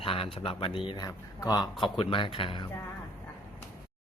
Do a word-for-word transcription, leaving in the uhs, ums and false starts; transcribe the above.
ทานสำหรับวันนี้นะครับ ก็ขอบคุณมากครับ จ้าจ้า